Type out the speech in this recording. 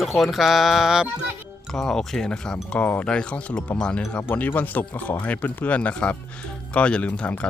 ทุกคนครับ ก็โอเคนะครับ ก็ได้ข้อสรุปประมาณนี้ครับ วันนี้วันศุกร์ก็ขอให้เพื่อนๆนะครับ ก็อย่าลืมทำการ